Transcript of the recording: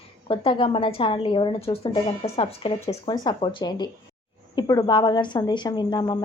కొత్తగా మన ఛానల్ ఎవరైనా చూస్తుంటే కనుక సబ్స్క్రైబ్ చేసుకొని సపోర్ట్ చేయండి. ఇప్పుడు బాబాగారి సందేశం విందామా.